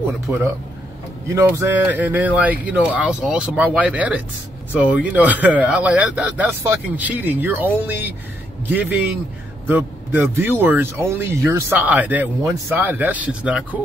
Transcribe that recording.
Want to put up. You know what I'm saying? And then, like, you know, also my wife edits. So, you know, I like that's fucking cheating. You're only giving the viewers only your side, that one side. That shit's not cool.